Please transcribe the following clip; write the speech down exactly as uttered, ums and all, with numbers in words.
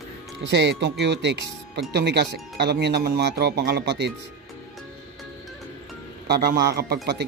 Kasi itong cutex, pag tumigas, alam niyo naman mga tropang kalapatids, para makakapagpatik.